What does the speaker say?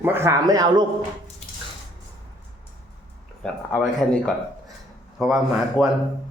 มะขามไม่เอาลูก เอาไว้แค่นี้ก่อน เพราะว่าหมากวน